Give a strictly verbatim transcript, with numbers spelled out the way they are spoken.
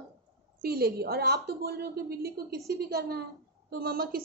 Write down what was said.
P लेगी, और आप तो बोल रहे हो कि बिल्ली को किसी भी करना है, तो मम्मा किस।